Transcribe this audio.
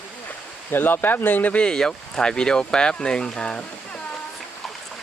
เดี๋ยวรอแป๊บหนึ่งนะพี่ เดี๋ยวถ่ายวิดีโอแป๊บหนึ่งครับ